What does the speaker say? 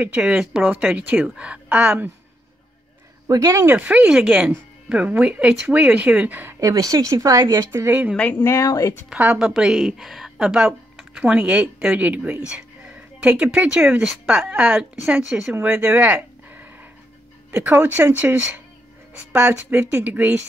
Temperature is below 32. We're getting a freeze again. But it's weird here. It was 65 yesterday, and right now it's probably about 28, 30 degrees. Take a picture of the spot, sensors and where they're at. The cold sensors spots 50 degrees.